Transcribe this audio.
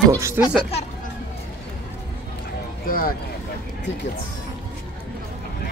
Что за... Так, tickets.